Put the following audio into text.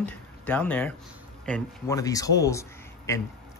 Down there and one of these holes, and